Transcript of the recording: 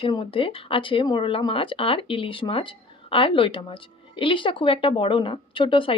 এর মধ্যে আছে মোরলা মাছ আর ইলিশ মাছ আর লইটা মাছ। ইলিশটা খুব একটা বড় না, ছোট সাইজ।